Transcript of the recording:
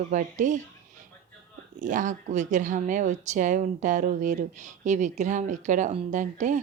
బట్టి ఆ విగ్రహమే వచ్చాయి ఉంటారు వీరు. ఈ విగ్రహం ఇక్కడ ఉందంటే.